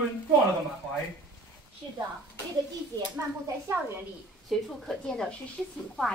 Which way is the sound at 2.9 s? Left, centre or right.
Left.